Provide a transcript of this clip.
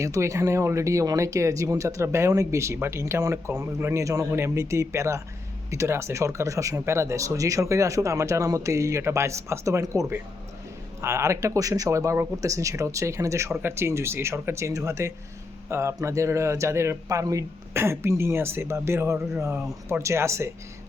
যেহেতু এখানে অলরেডি অনেক জীবনযাত্রার ব্যয় অনেক বেশি, বাট ইনকাম অনেক কম, এগুলো নিয়ে জনগণ এমনিতেই প্যারা ভিতরে আছে, সরকার সবসময় প্যারা দেয়। সো যে সরকারই আসুক, আমার জানা মতে এটা বাস্তবায়ন করবে। আর আরেকটা কোশ্চেন সবাই বারবার করতেছেন, সেটা হচ্ছে এখানে যে সরকার চেঞ্জ হয়েছে, এই সরকার চেঞ্জ হওয়াতে আপনাদের যাদের পারমিট পেন্ডিংয়ে আছে বা বের হওয়ার পর্যায়ে আছে,